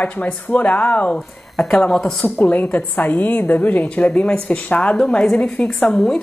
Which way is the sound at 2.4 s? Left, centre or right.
Left.